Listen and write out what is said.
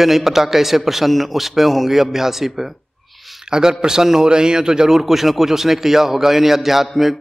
नहीं पता कैसे प्रसन्न उस पे होंगी अभ्यासी पे। अगर प्रसन्न हो रही हैं तो ज़रूर कुछ न कुछ उसने किया होगा, यानी आध्यात्मिक।